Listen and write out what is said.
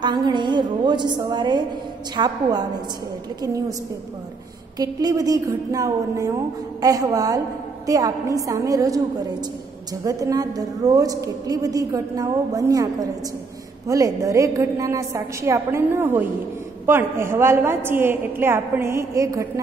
આંગણે રોજ સવારે છાપું આવે છે, એટલે કે ન્યૂઝપેપર. કેટલી બધી ઘટનાઓનો અહેવાલ તે આપણી સામે રજૂ કરે છે. જગતના દરરોજ કેટલી બધી ઘટનાઓ બન્યા કરે છે. ભલે દરેક ઘટનાના સાક્ષી આપણે ન હોઈએ, પણ અહેવાલ વાંચીએ એટલે આપણે એ ઘટના.